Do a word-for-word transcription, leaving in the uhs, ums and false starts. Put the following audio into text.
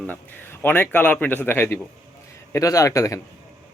না। অনেক colour print আছে, দেখাই দিব। এটা হচ্ছে আরেকটা দেখেন।